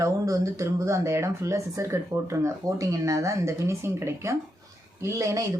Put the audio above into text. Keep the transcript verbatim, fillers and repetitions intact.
Round வந்து திரும்புதோ அந்த இடம் ஃபுல்லாக சிசர் கட் போட்டுருங்க. போட்டிங்கன்னா தான் இந்த ஃபினிஷிங் கிடைக்கும். இல்லைன்னா இது.